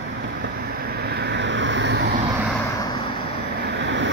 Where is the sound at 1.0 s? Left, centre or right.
Right.